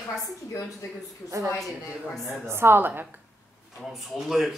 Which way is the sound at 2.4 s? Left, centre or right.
Right.